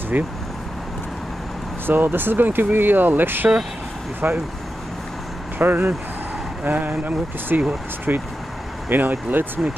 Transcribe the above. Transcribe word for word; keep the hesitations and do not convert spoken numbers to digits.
View. So this is going to be a lecture. If I turn and I'm going to see what street you know it leads me.